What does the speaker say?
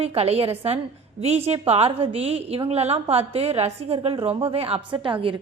Kalaiyarasan, VJ Parvati இவங்களெல்லாம் பார்த்து ரசிகர்கள் ரொம்பவே அப்செட் ஆகியிருக்கு.